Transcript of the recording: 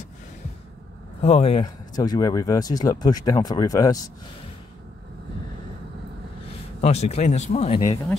Oh yeah, tells you where reverse is. Look, push down for reverse. Nice and clean and smart in here, guys.